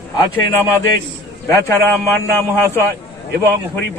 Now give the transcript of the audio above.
আছেন আমাদের বেচারাম মান্না মহাশয় এবং হরি।